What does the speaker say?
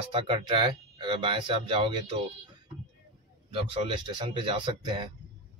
रास्ता कट रहा है, अगर बाएं से आप जाओगे तो रक्सौल स्टेशन पे जा सकते हैं।